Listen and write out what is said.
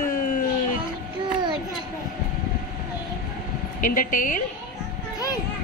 Good. In the tail?